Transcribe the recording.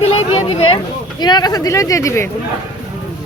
দিলেই দিয়ে দিবে, ইনার কাছে দিলেই দিয়ে দিবে।